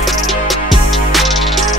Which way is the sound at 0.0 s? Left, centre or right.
Centre.